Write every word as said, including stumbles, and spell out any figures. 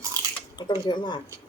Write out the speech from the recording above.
ไม่ต้องเยอะมาก